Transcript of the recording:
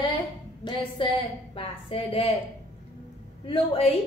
BC và CD. Lưu ý.